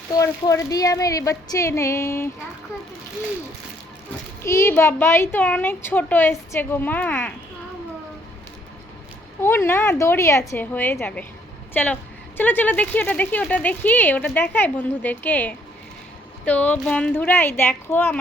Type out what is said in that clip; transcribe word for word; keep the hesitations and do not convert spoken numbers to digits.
তোড় ফোড় দিয়া মেরি বাচ্চে নে। ই বাবা, এই তো অনেক ছোট এসছে গো মা। ও না, দড়ি আছে, হয়ে যাবে। চলো চলো চলো, দেখি ওটা, দেখি ওটা, দেখি ওটা, দেখাই বন্ধুদেরকে। তো বন্ধুরা, এই দেখো।